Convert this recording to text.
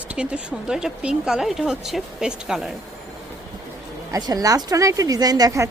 কিন্তু সুন্দর, এটা পিঙ্ক কালার, এটা হচ্ছে পেস্ট কালার। আচ্ছা, লাস্ট ওয়ান একটা ডিজাইন দেখা।